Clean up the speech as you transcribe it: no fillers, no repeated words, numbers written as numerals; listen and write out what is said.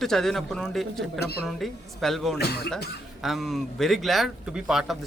చదివినప్పటి నుండి, చెప్పినప్పటి నుండి spell bound అనమాట. I'm very glad to be part of this.